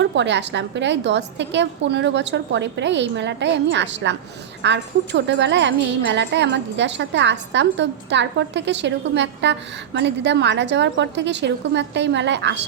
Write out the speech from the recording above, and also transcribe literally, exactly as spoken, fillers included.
পরে আসলাম, প্রায় দশ থেকে পনেরো বছর পরে প্রায় এই মেলাটায় আমি আসলাম। আর খুব ছোটোবেলায় আমি এই মেলাটায় আমার দিদার সাথে আসতাম। তো তারপর থেকে সেরকম একটা মানে দিদা মারা যাওয়ার পর থেকে সেরকম একটা এই মেলায় আসা।